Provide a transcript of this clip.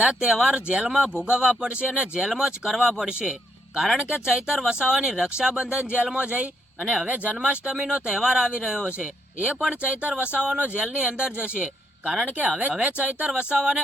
તહેવાર જેલમાં ભોગવવા પડશે અને જેલમાં જ કરવા પડશે, કારણ કે ચૈતર વસાવાની રક્ષાબંધન જેલમાં જઈ અને હવે જન્માષ્ટમીનો તહેવાર આવી રહ્યો છે, એ પણ ચૈતર વસાવાનો જેલની અંદર જશે, કારણ કે હવે ચૈતર વસાવાને.